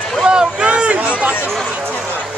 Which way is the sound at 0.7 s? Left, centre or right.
Right.